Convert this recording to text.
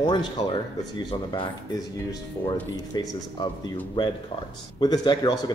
Orange color that's used on the back is used for the faces of the red cards. With this deck, you're also going